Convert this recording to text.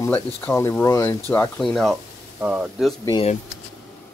I'm gonna let this colony run until I clean out this bin.